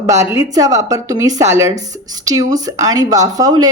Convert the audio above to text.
बार्लीचा वापर तुम्ही सॅलड्स, स्ट्यूज आणि वाफवलेल्या